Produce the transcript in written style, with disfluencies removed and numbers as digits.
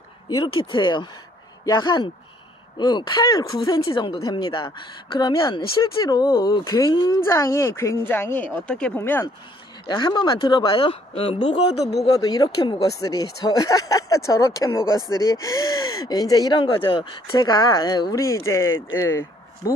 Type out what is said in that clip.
이렇게 돼요. 약 한 8, 9cm 정도 됩니다. 그러면 실제로 굉장히 굉장히 어떻게 보면 한 번만 들어봐요. 묵어도 묵어도 이렇게 묵었으리, 저렇게 묵었으리, 이제 이런 거죠. 제가 우리 이제.